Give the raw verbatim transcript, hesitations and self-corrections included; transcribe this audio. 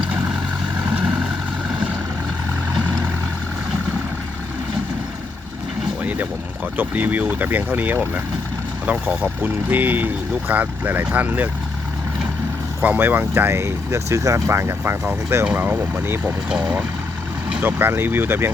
วันนี้เดี๋ยวผมขอจบรีวิวแต่เพียงเท่านี้ครับผมนะ ก็ต้องขอขอบคุณที่ลูกค้าหลาย ๆ ท่านเลือก ความไว้วางใจเลือกซื้อเครื่องอัดฟางจากฟางทองแทรกเตอร์ของเราครับผมวันนี้ผมขอ จบการรีวิวแต่เพียง